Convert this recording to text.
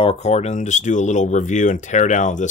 Card and just do a little review and tear down of this.